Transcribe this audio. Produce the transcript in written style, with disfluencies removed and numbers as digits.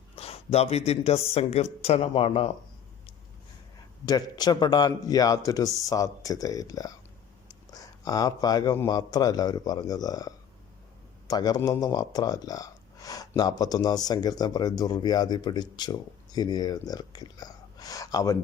ദാവീദിന്റെ സങ്കീർത്തനമാണ്. രക്ഷപ്പെടാൻ യാതൊരു സാധ്യതയില്ല. ആ ഭാഗം മാത്രമല്ല അവർ പറഞ്ഞത്, തകർന്നെന്ന് മാത്രമല്ല. 41-ാം സങ്കീർത്തനം പറയും, ദുർവ്യാധി പിടിച്ചു, ഇനി എഴുന്നേൽക്കില്ല. അവൻ.